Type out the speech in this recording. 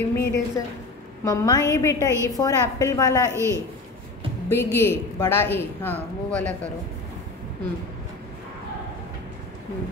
Me eraser. मम्मा ए बेटा, A for Apple वाला ए, big ए, बड़ा ए, हाँ वो वाला करो।